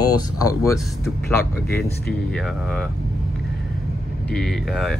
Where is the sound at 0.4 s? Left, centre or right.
Centre.